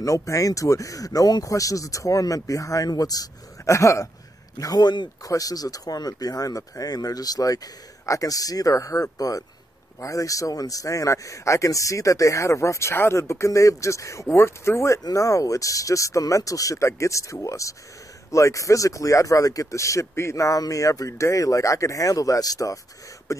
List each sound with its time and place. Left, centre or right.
0.0 s speech: left
3.6 s speech: left
4.6 s speech: left
5.2 s speech: left